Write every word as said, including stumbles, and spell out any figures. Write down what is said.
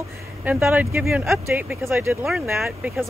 And thought I'd give you an update because I did learn that, because